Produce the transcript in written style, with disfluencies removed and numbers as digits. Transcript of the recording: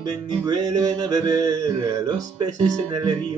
Vuelven a beber los peces en el río.